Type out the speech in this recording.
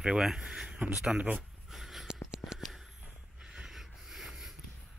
Everywhere, understandable.